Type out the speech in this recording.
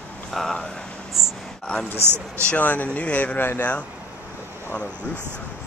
Let's see. I'm just chilling in New Haven right now on a roof.